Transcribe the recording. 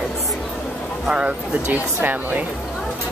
Are of the Duke's family.